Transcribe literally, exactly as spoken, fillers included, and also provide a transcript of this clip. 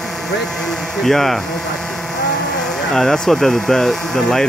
Red and Yeah. No battery. Uh, that's what the the, the light.